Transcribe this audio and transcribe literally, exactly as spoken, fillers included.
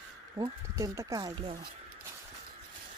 โอ้จะเต็มตะกร้าอีกแล้ว